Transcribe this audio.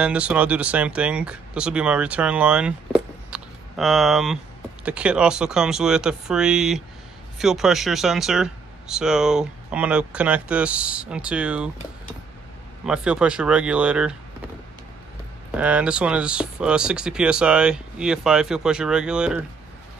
And this one I'll do the same thing. This will be my return line. The kit also comes with a free fuel pressure sensor. So I'm going to connect this into my fuel pressure regulator. And this one is 60 PSI EFI fuel pressure regulator.